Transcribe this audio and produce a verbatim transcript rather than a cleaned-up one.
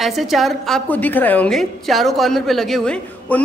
ऐसे चार आपको दिख रहे होंगे चारों कॉर्नर पे लगे हुए, उन।